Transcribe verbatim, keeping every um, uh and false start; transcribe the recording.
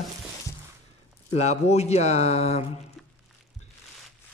La voy a...